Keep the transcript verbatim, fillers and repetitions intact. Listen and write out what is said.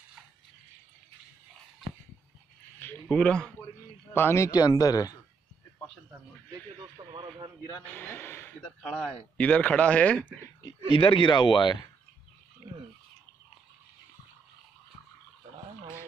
पूरा पानी के अंदर है। देखिए दोस्तों, हमारा धान गिरा नहीं है, इधर खड़ा है, इधर खड़ा है, इधर गिरा हुआ है।